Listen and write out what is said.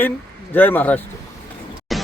Jai Maharashtra.